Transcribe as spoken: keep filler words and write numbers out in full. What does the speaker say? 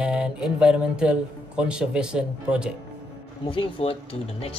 And environmental conservation project. Moving forward to the next.